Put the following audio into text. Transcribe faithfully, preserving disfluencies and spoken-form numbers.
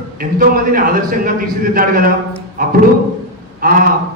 ఎంతో మందిని ఆదర్శంగా తీర్చిదిద్దాడు కదా. అప్పుడు ఆ.